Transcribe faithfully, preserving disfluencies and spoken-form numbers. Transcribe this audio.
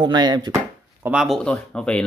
Hôm nay em chỉ có ba bộ thôi, nó về.